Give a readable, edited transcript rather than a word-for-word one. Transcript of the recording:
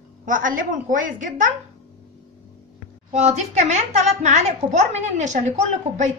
واقلبهم كويس جدا. وأضيف كمان 3 معالق كبار من النشا لكل كوباية.